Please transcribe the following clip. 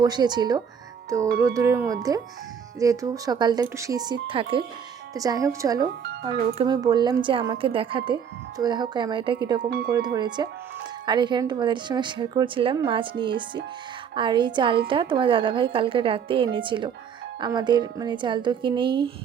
বসেছিল তো রোদ্দুরের মধ্যে, যেহেতু সকালটা একটু শীত শীত থাকে। তো যাই হোক চলো, আর ওকে আমি বললাম যে আমাকে দেখাতে, তো দেখো ক্যামেরাটা কীরকম করে ধরেছে। আর এখানে তোমাদের সঙ্গে শেয়ার করছিলাম মাছ নিয়ে এসেছি। আর এই চালটা তোমার দাদাভাই কালকে রাতে এনেছিল আমাদের, মানে চাল তো কিনেই।